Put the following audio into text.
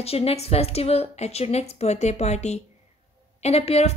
At your next festival, at your next birthday party. And a pair of